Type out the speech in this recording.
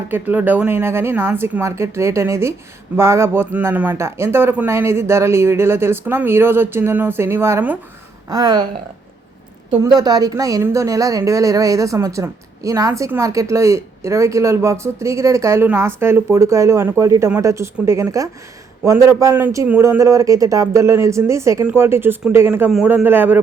మార్కెట్లో డౌన్ అయినా కానీ నాసిక్ మార్కెట్ రేట్ అనేది బాగా పోతుందన్నమాట. ఎంతవరకు ఉన్నాయనేది ధరలు ఈ వీడియోలో తెలుసుకున్నాం. ఈరోజు వచ్చిందను శనివారము 9వ తారీఖున 8వ నెల 2025 సంవత్సరం. ఈ నాసిక్ మార్కెట్లో 20 కిలోల బాక్సు 3 గ్రేడ్ కాయలు, నాసుకాయలు, పొడికాయలు, అన్క్వాలిటీ టమాటా చూసుకుంటే కనుక 100 రూపాయల నుంచి 300 వరకు అయితే టాప్ ధరలో నిలిచింది. సెకండ్ క్వాలిటీ చూసుకుంటే కనుక 350.